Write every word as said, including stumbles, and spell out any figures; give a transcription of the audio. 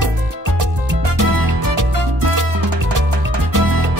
(no speech)